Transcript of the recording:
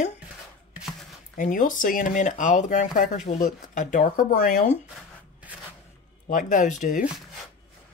And you'll see in a minute all the graham crackers will look a darker brown, like those do.